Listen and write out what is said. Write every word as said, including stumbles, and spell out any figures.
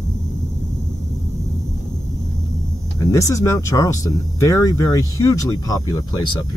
And this is Mount Charleston. Very, very hugely popular place up here.